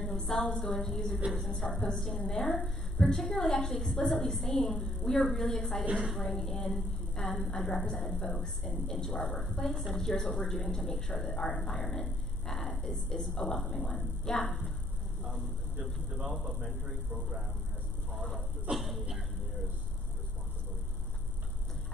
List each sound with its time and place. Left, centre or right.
0.0 s a woman's voice: centre
18.1 s vehicle: centre
18.8 s a sound: centre